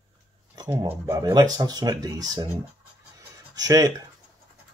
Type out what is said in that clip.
Come on, Babby, let's have something decent. Shape.